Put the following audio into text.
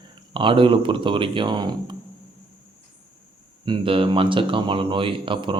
ஆடுகளை பொறுத்த வரைக்கும் இந்த மஞ்சக்காமாலை நோய், அப்புறம்.